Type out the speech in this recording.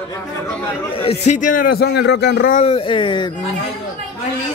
Sí tiene razón el rock and roll.